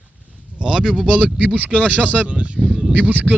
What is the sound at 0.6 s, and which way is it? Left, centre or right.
Speech, right.